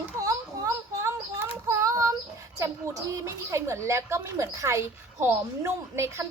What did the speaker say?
หอมหอมหอมหอมหอมแชมพูที่ไม่มีใครเหมือนและก็ไม่เหมือนใครหอมนุ่มในขั้น